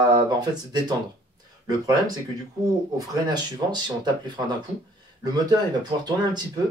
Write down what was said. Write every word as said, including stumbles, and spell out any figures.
va en fait se détendre. Le problème, c'est que du coup, au freinage suivant, si on tape les freins d'un coup, le moteur il va pouvoir tourner un petit peu.